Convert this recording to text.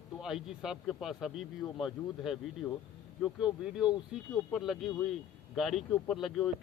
तो आईजी साहब के पास अभी भी वो मौजूद है वीडियो, क्योंकि वो वीडियो उसी के ऊपर लगी हुई, गाड़ी के ऊपर लगी हुई।